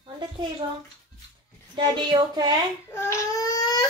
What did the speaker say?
On the table. Daddy, you okay?